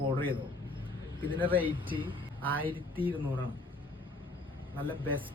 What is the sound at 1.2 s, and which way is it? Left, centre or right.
Speech, centre.